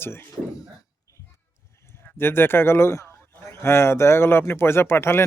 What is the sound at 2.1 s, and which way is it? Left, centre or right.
A man's voice, left.